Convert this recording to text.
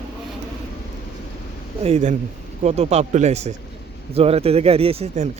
এই দেন কত পাপ তুলে আছে, জোয়ারাতে যে গাড়ি আছে দেন।